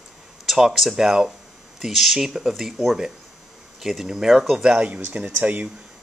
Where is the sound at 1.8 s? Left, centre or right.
Centre.